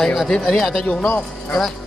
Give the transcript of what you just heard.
อาทิตย์อันนี้อาจจะอยู่ข้างนอกใช่ไหม